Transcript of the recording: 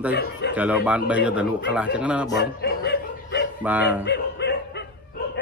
ទៅគេលើបានបេះយកទៅលក់ខ្លះចឹងណាបងបាទ។